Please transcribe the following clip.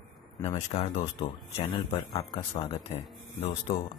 नमस्कार दोस्तों, चैनल पर आपका स्वागत है। दोस्तों,